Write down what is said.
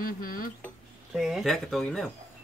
Sí. O sea que todo guineo.